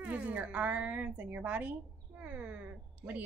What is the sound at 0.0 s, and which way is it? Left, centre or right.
A woman's voice, centre.